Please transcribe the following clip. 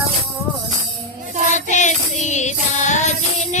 આવો ને. સાથે સીતાજીને.